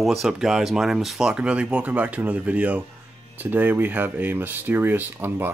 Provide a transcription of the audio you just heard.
What's up guys, my name is Flockaveli, welcome back to another video. Today we have a mysterious unboxing.